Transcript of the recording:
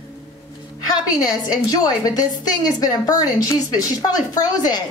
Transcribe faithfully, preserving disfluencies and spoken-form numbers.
Happiness and joy, but this thing has been a burden. She's, she's probably frozen.